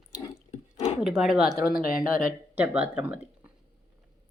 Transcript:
ഒരുപാട് പാത്രമൊന്നും കഴിയണ്ട, ഒരൊറ്റ പാത്രം മതി.